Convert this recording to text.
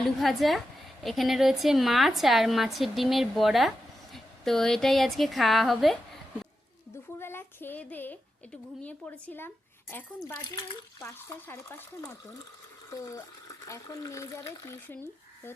আলু ভাজা, এখানে রয়েছে মাছ আর মাছের ডিমের বড়া। তো এটাই আজকে খাওয়া হবে। দুপুরবেলা খেয়ে দিয়ে একটু ঘুমিয়ে পড়েছিলাম। এখন বাজে ওই 5টা 5:30 মতন। তো এখন নিয়ে যাবে টিউশনি। তো।